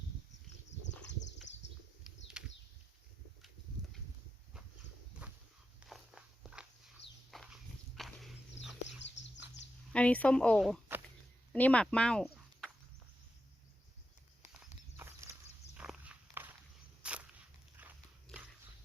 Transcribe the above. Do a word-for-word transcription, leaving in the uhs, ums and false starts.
อันนี้ส้มโอ อันนี้หมากเม่า